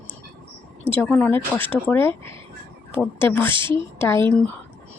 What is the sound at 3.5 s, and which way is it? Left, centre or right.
Speech, right.